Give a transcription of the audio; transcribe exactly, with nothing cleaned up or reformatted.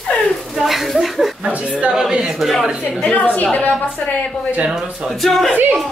Ma ci stava bene quello lì. Eh no, sì, doveva passare poverino. Cioè, non lo so. Sì.